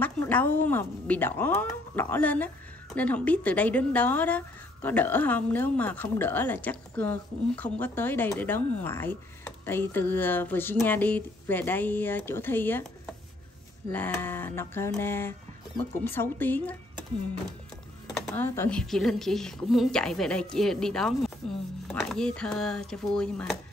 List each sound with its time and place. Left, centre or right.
0.0 s a woman's voice: centre
13.8 s a woman's voice: centre
18.1 s speech: centre